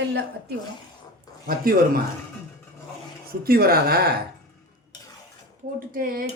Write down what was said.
இல்லை, வத்தி வரும். வத்தி வருமா? சுற்றி வராதா? போட்டுட்டே.